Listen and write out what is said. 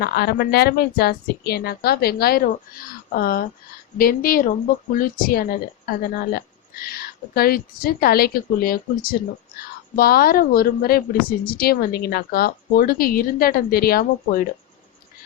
அரை மணி நேரமே ஜாஸ்தி. ஏன்னாக்கா வெங்காயம் வெந்தயம் ரொம்ப குளிர்ச்சியானது. அதனால் கழிச்சுட்டு தலைக்கு குளிச்சிடணும். வாரம் ஒரு முறை இப்படி செஞ்சுட்டே வந்தீங்கன்னாக்கா பொடுகு இருந்த இடம் தெரியாமல் போயிடும்.